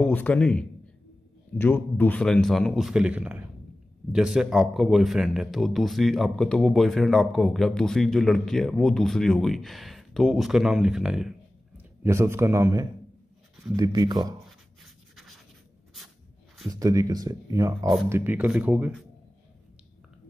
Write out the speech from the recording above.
उसका नहीं, जो दूसरा इंसान हो उसका लिखना है। जैसे आपका बॉयफ्रेंड है तो दूसरी आपका तो वो बॉयफ्रेंड आपका हो गया, अब दूसरी जो लड़की है वो दूसरी हो गई, तो उसका नाम लिखना है। जैसे उसका नाम है दीपिका, इस तरीके से यहाँ आप दीपिका लिखोगे।